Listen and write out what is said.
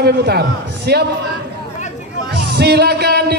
Putar. Siap? Silakan.